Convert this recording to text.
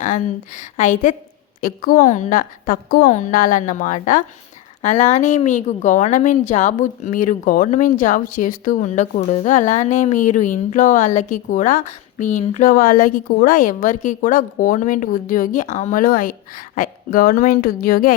అయితే తక్కువ ఉండాలన్నమాట. అలానే మీకు గవర్నమెంట్ జాబు, మీరు గవర్నమెంట్ జాబ్ చేస్తూ ఉండకూడదు. అలానే మీరు ఇంట్లో వాళ్ళకి కూడా, మీ ఇంట్లో వాళ్ళకి కూడా ఎవరికి కూడా గవర్నమెంట్ ఉద్యోగి.